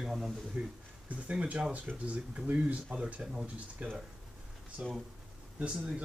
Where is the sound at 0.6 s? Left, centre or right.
Right.